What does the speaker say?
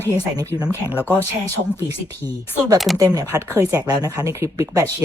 เทใส่ในพิมพ์น้ำแข็งแล้วก็แช่ช่อง freeze อีกที สูตรแบบเต็มๆเนี่ยพัดเคยแจกแล้วนะคะในคลิป Big Batch.